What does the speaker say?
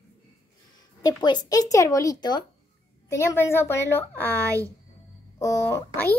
Después, este arbolito, tenían pensado ponerlo ahí. O ahí.